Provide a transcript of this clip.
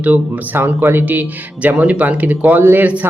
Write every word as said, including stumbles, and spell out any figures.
Sound quality যেমনই পান, কিন্তু কলের।